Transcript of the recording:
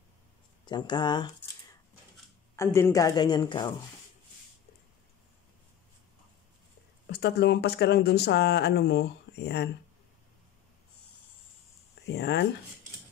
Diyan ka. And then gaganyan ka, oh. Basta't lumampas ka lang dun sa ano mo. Ayan. Ayan.